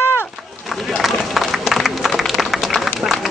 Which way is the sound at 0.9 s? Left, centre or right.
Centre.